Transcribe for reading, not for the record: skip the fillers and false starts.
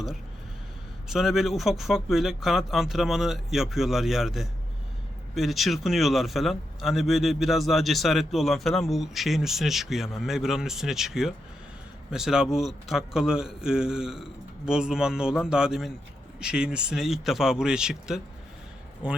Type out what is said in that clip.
Sonra böyle ufak ufak böyle kanat antrenmanı yapıyorlar yerde. Böyle çırpınıyorlar falan. Hani böyle biraz daha cesaretli olan falan bu şeyin üstüne çıkıyor hemen. Membranın üstüne çıkıyor. Mesela bu takkalı boz dumanlı olan daha demin şeyin üstüne ilk defa buraya çıktı. Onu